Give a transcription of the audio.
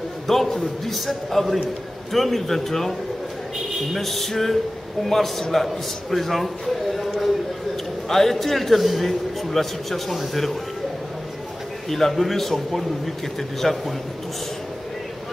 Donc le 17 avril 2021, M. Oumar Sylla, ici présent, a été interviewé sur la situation des Nzérékoré. Il a donné son point de vue qui était déjà connu de tous.